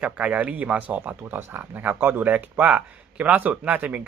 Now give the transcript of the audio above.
กับกายารี่มา2-3นะครับก็ดูแลคิดว่าเกมล่าสุดน่าจะมี